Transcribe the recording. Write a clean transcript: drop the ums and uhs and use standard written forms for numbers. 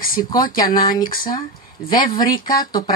Λεξικό κι αν άνοιξα, δεν βρήκα το.